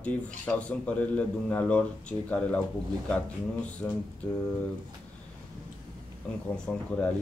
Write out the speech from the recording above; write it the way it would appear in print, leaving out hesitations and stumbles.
Sau sunt părerile dumnealor, cei care le-au publicat, nu sunt în conform cu realitatea.